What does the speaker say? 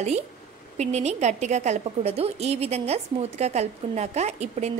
పిండిని గట్టిగా కలపకూడదు. ఈ విధంగా స్మూత్గా కలుపుకున్నాక ఇప్పుడు